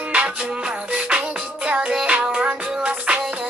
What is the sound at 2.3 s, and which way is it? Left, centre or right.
Music, right.